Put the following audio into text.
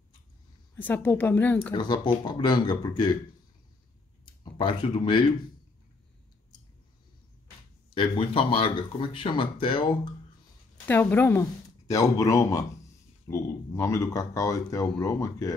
Essa polpa branca? Essa polpa branca, porque a parte do meio é muito amarga. Como é que chama? Teobroma. Teobroma. O nome do cacau é teobroma, que é